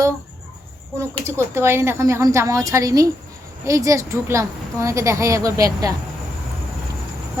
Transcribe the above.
কোনো কিছু করতে পারিনি। দেখো আমি এখন জামাও ছাড়িনি, এই জাস্ট ঢুকলাম, তোমাদেরকে দেখাই একবার ব্যাগটা।